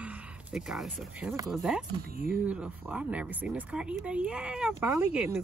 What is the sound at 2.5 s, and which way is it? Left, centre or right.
Speech, centre.